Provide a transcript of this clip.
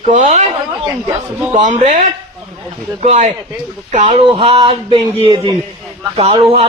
কয় কমরেড, কয় কালো হাত ভেঙিয়ে দিন, কালো হাত।